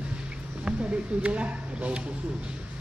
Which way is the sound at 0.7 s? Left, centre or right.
Right.